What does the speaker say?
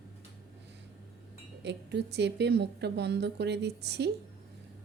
একটু চেপে মুখটা বন্ধ করে দিচ্ছি।